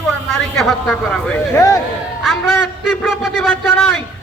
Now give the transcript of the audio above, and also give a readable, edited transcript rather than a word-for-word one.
নারীকে হত্যা করা হয়েছে। আমরা তীব্র প্রতিবাদ জানাই।